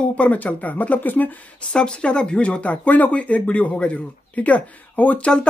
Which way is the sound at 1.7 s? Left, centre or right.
Left.